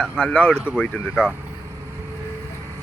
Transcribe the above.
നല്ല എടുത്ത് പോയിട്ടുണ്ട് കേട്ടോ.